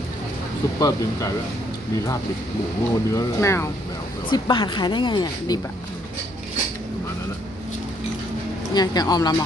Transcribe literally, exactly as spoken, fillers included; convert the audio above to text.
ซุปเปอร์ตีนไก่ด้วยมีลาบดิบหมูเนื้อด้วย แมว แมว สิบบาทขายได้ไงอ่ะ ดิบอ่ะ ประมาณนั้นอะ เนี่ยแกงออมลำ.